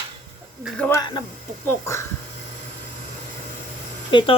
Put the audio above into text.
Gagawa ng pukpok. Ito.